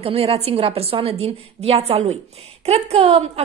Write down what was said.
Că nu erați singura persoană din viața lui. Cred că